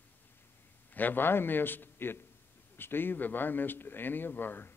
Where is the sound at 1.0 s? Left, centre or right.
Left.